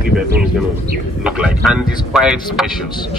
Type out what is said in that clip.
Bedroom is going to look like, and it's quite spacious.